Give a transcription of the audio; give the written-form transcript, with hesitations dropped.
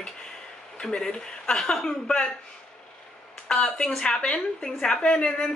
Committed. But things happen, and then